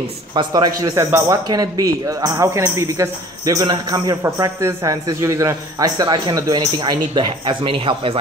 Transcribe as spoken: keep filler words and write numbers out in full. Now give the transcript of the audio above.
Pastor actually said, "But what can it be? Uh, how can it be? Because they're gonna come here for practice, and Sis Yuli's gonna." I said, "I cannot do anything. I need the as many help as I."